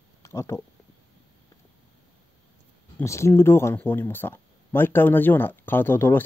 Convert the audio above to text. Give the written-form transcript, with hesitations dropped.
あと、ムシキング動画の方にもさ、毎回同じようなカードをドローし